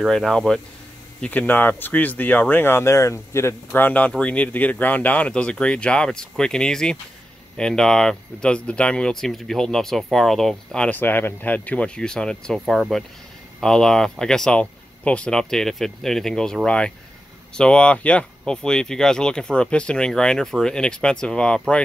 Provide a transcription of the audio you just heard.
Right now, but you can squeeze the ring on there and get it ground down to where you need it to get it ground down. It does a great job. It's quick and easy, and the Dimowheel seems to be holding up so far, although honestly I haven't had too much use on it so far, but I guess I'll post an update if anything goes awry. So yeah, hopefully if you guys are looking for a piston ring grinder for an inexpensive price,